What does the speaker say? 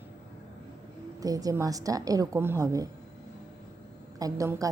তো এই যে মাছটা এরকম হবে, একদম।